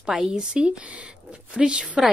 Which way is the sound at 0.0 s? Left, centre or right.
Centre.